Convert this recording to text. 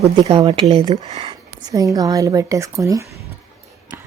బుద్ధి కావట్లేదు. సో ఇంకా ఆయిల్ పెట్టేసుకొని.